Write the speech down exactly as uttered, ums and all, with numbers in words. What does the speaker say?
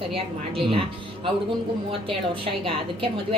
ಸರಿಯಾಗಿ ಮಾಡಲಿಲ್ಲ. ಆ ಹುಡುಗನ್ಗೂ ಮೂವತ್ತೇಳು ವರ್ಷ ಈಗ, ಅದಕ್ಕೆ ಮದುವೆ.